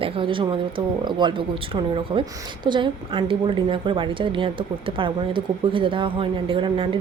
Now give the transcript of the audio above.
দেখা হয়েছে সময় তো গল্প করছিল অনেক রকমের। তো যাই হোক, আন্টি বললো ডিনার করে বাড়ি যাবে, ডিনার তো করতে পারবো না, যেহেতু গপুকে খেতে দেওয়া হয়নি। আন্টি বললাম না আন্টি।